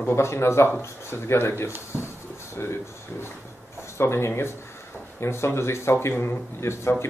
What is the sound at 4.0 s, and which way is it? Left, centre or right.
Speech, left.